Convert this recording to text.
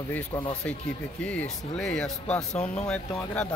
Vez com a nossa equipe aqui, Cirlei, a situação não é tão agradável.